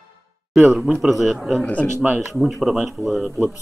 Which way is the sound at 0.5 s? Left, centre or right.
Centre.